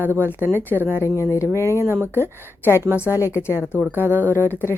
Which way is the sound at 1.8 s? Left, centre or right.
Right.